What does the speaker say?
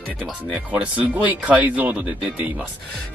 出てますね。これすごい解像度で出ています。